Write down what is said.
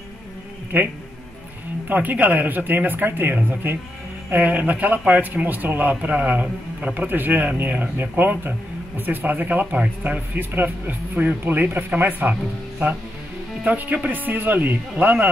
Ok? Então aqui, galera, eu já tenho minhas carteiras, ok? Naquela parte que mostrou lá para proteger a minha conta, vocês fazem aquela parte, tá? Eu pulei para ficar mais rápido, tá? Então o que que eu preciso ali? Lá